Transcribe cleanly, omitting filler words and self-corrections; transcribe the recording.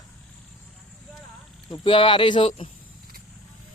Lupiah Harish.